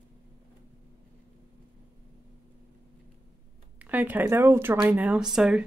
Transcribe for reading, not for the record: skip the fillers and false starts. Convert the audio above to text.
Okay, they're all dry now, so